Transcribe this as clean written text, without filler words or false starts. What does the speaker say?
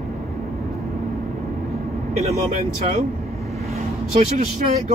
In a momento. So instead of straight